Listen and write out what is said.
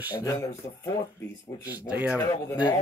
And then there's the fourth beast, which is more terrible than all.